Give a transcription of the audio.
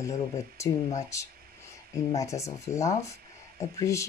A little bit too much in matters of love. Appreciate.